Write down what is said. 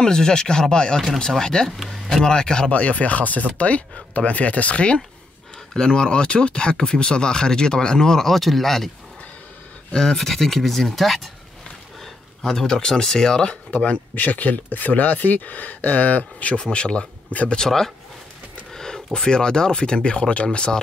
زجاج كهربائي auto لمسه واحدة، المرايا كهربائية وفيها خاصية الطي، طبعا فيها تسخين، الأنوار auto، تحكم في مستوى اضاءه خارجية، طبعا الأنوار auto للعالي. فتح تنكي البنزين من تحت. هذا هو دركسون السيارة طبعا بشكل ثلاثي. شوفوا ما شاء الله مثبت سرعة، وفي رادار، وفي تنبيه خروج على المسار.